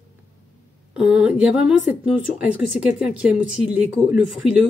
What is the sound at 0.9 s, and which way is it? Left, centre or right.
A woman's voice, centre.